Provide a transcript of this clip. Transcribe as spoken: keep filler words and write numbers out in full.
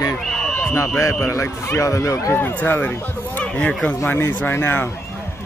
It's not bad, but I like to see all the little kids' mentality. And here comes my niece right now.